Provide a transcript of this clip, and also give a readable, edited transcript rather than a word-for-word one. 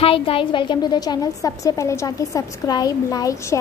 Hi guys, welcome to the channel. सबसे पहले जाके subscribe, like, share.